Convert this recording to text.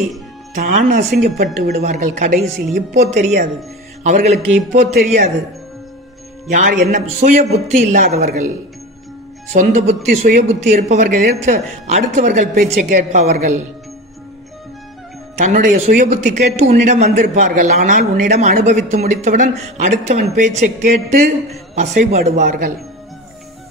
தான் அசிங்கப்பட்டு விடுவார்கள் கடைசியில். இப்போ தெரியாது அவர்களுக்கு, இப்போ தெரியாது யார் என்ன. சுய புத்தி இல்லாதவர்கள், சொந்த புத்தி சுய புத்தி இருப்பவர்கள் அடுத்தவர்கள் பேச்சை கேட்பவர்கள். தன்னுடைய சுய புத்தி கேட்டு உன்னிடம் வந்திருப்பார்கள். ஆனால் உன்னிடம் அனுபவித்து முடித்தவுடன் அடுத்தவன் பேச்சை கேட்டு வசைப்படுவார்கள்.